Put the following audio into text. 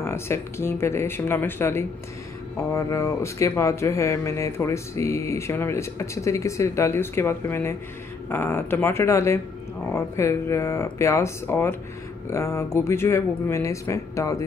Set की। पहले शिमला मिर्च डाली और उसके बाद जो है मैंने थोड़ी सी शिमला मिर्च अच्छे तरीके से डाली। उसके बाद फिर मैंने टमाटर डाले और फिर प्याज और गोभी जो है वो भी मैंने इसमें डाल दी।